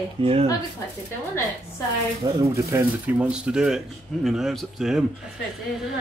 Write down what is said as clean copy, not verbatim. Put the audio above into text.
Yeah. That'd be quite good then, wouldn't it? So that all depends if he wants to do it. You know, it's up to him. I suppose it is, isn't it?